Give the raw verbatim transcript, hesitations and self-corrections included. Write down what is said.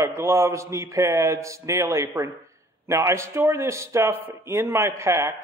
Gloves, knee pads, nail apron. Now I store this stuff in my pack.